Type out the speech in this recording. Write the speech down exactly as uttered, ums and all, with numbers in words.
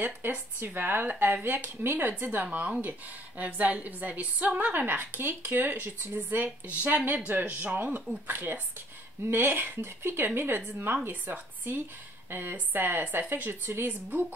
Estivale avec Mélodie de Mangue. Euh, vous, allez, vous avez sûrement remarqué que j'utilisais jamais de jaune ou presque, mais depuis que Mélodie de Mangue est sortie, euh, ça, ça fait que j'utilise beaucoup.